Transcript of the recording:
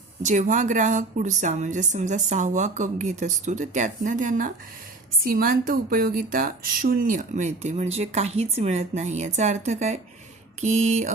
जेव्हा ग्राहक पुढचा, म्हणजे समजा सहावा कप घेत असतो, तर त्यातनं त्यांना सीमांत उपयोगिता शून्य मिळते, म्हणजे काहीच मिळत नाही. याचा अर्थ काय की